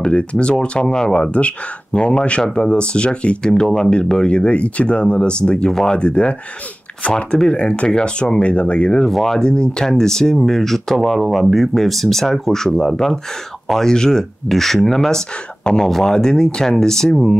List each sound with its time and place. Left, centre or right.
0.0 s speech: left
9.0 s speech: centre